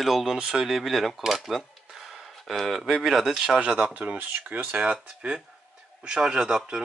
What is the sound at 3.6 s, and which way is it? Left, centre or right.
Speech, right.